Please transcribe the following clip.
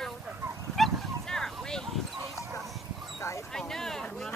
Sarah, wait. I know.